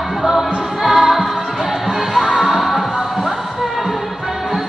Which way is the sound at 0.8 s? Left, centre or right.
Centre.